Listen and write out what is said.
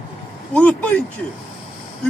Unutmayın ki.